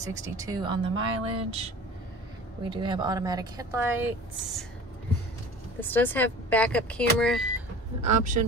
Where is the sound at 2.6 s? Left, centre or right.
Centre.